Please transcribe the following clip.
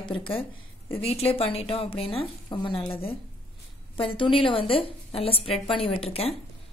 இருக்குது. இது வீட்டிலே பண்ணிட்டோம் அப்படின்னா ரொம்ப நல்லது. இப்போ இந்த துணியில் வந்து நல்லா ஸ்ப்ரெட் பண்ணி விட்டுருக்கேன்.